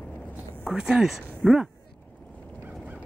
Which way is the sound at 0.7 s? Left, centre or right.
Centre.